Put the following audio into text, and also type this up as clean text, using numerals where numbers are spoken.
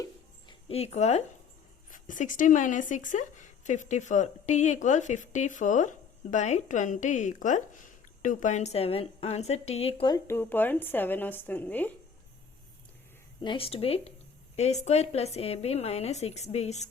Equal 60 minus 6 54. T equal 54 by 20 equal 2.7. Answer T equal 2.7 వస్తుంది. Next bit, a square plus ab minus 6b.